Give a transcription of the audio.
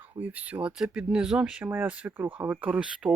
І все. А це під низом ще моя свекруха використовує.